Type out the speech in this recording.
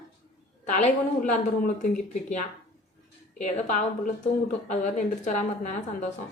தலைவனும் உள்ள அந்த ரூமில் தூங்கிட்டு இருக்கியான். ஏதோ பாவம் புள்ள தூங்கட்டும், அது வரல எந்திரிச்சு வராமல் இருந்தானா சந்தோஷம்.